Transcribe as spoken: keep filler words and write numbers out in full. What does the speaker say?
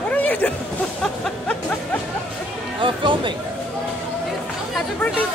What are you doing? Uh, filming. Happy birthday.